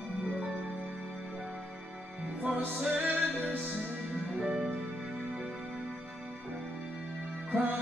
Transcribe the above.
For sadness sake.